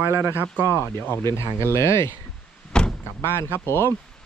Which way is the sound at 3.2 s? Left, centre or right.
Left.